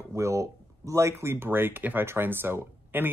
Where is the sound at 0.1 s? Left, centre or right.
Right.